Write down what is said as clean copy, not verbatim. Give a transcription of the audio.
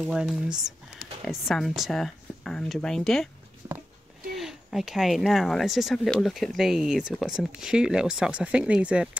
Ones, there's Santa and a reindeer. Okay, now let's just have a little look at these. We've got some cute little socks. I think these are,